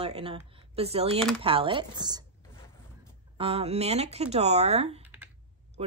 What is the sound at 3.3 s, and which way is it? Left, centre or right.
A woman's voice, centre.